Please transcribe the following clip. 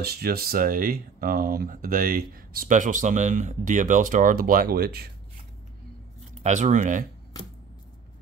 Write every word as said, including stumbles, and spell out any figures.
Let's just say um, they special summon Diabellstar, the Black Witch, Azarune.